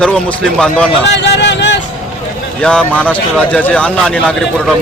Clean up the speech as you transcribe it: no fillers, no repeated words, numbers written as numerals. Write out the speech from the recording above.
सर्व मुस्लिम बांधवांना या महाराष्ट्र राज्याचे अन्न आणि नागरी पुरवठा.